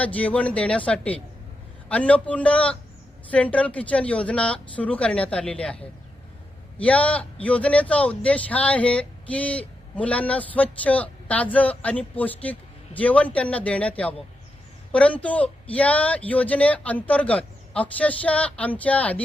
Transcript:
जेवण देण्यासाठी Annapurna central kitchen योजना सुरू करण्यात आलेली आहे. या योजनेचा उद्देश हा आहे की मुलांना स्वच्छ, ताजं आणि पौष्टिक जेवण त्यांना देण्यात यावं. परंतु या योजनेअंतर्गत अक्षरशः आमच्या.